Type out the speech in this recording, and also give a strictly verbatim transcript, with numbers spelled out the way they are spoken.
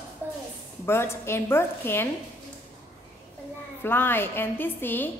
Bird. Bird, and bird can fly. Fly. And this is?